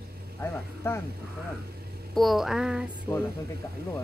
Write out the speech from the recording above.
Hay bastante, chaval. Ah, sí. Con la que calor.